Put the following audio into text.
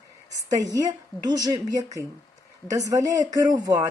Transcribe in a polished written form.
Стає дуже м'яким, дозволяє керувати.